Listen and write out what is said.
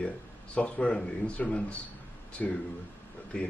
software and the instruments to the